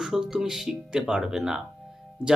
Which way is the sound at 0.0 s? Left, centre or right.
Centre.